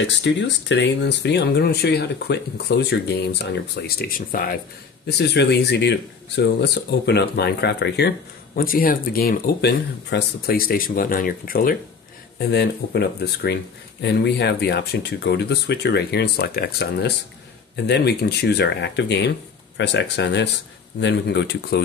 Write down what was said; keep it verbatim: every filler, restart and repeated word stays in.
Studios. Today in this video, I'm going to show you how to quit and close your games on your PlayStation five. This is really easy to do. So let's open up Minecraft right here. Once you have the game open, press the PlayStation button on your controller and then open up the screen. And we have the option to go to the switcher right here and select X on this. And then we can choose our active game, press X on this, and then we can go to close.